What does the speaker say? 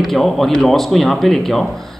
लेके आओ और ये लॉस को यहाँ पे लेके आओ।